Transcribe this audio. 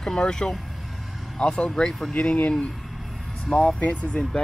Commercial. Also great for getting in small fences and